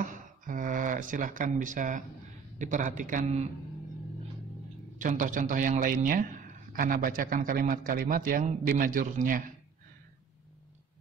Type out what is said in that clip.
Silahkan bisa diperhatikan contoh-contoh yang lainnya. Ana bacakan kalimat-kalimat yang di majrurnya.